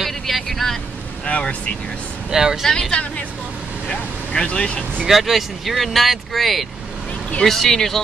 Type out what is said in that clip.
Yet you're not. Oh, we're seniors. Yeah, we're seniors. That means I'm in high school. Yeah, congratulations. Congratulations, you're in 9th grade. Thank you. We're seniors.